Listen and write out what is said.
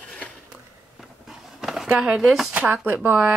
Got her this chocolate bar.